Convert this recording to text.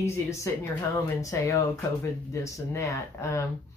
Easy to sit in your home and say, oh, COVID, this and that.